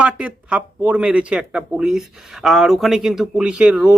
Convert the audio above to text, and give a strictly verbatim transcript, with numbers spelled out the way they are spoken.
পাটে থাপ্পড় মেরেছে একটা পুলিশ। আর ওখানে কিন্তু পুলিশের রোল।